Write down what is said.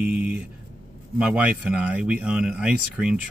My wife and I, we own an ice cream